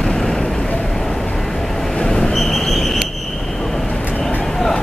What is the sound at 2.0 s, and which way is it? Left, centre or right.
Train, centre.